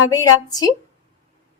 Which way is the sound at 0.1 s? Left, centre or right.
Centre.